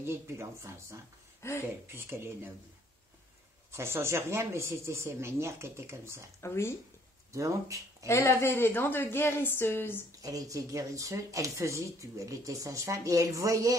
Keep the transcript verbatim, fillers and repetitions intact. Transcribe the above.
Depuis l'enfance, hein, puisqu'elle est noble. Ça ne change rien, mais c'était ses manières qui étaient comme ça. Oui. Donc, elle, elle avait les dents de guérisseuse. Elle était guérisseuse, elle faisait tout, elle était sage-femme et elle voyait.